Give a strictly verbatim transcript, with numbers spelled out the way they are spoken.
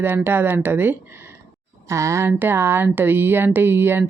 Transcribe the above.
ఇదంటే అది అంటది, ఆ అంటే ఆ అంటది, ఈ అంటే ఈ అంటది.